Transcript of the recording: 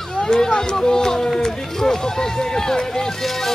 Det är ändå Viktor som tar segern före Alicia.